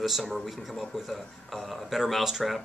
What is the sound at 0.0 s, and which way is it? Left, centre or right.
A man's voice, centre.